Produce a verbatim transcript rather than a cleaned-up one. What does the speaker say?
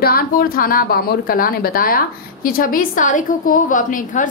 उड़ानपुर थाना बामोर कला ने बताया कि छब्बीस तारीख को वह अपने घर।